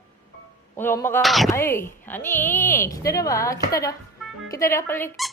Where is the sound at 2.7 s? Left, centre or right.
Centre.